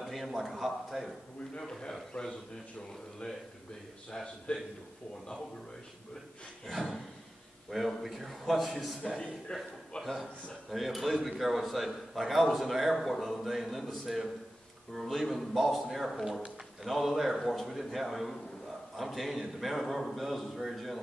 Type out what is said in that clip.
To him like a hot potato. We've never had a presidential elect to be assassinated before inauguration, but Well, be careful what you say. Be careful what you say. Yeah, please be careful what you say. Like I was in the airport the other day and Linda said, we were leaving Boston Airport and all the other airports, we didn't have, I mean, I'm telling you, the man with rubber gloves was very gentle.